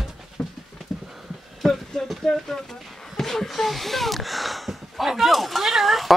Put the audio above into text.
Oh, yo! Glitter.